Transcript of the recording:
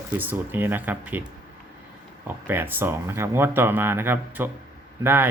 คือสูตรนี้นะครับผิด ออก 82 นะครับ งวดต่อมานะครับ ได้